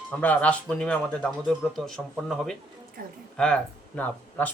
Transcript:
আমরা রাস পূর্ণিমা আমাদের দামোদর ব্রত সম্পন্ন হবে। হ্যাঁ, না, রাস।